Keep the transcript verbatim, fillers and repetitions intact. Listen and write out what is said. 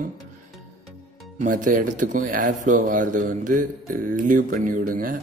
மற்ற இடத்துக்கும் ஏர் ஃப்ளோ ஆகிறத வந்து ரிலீவ் பண்ணி விடுங்க.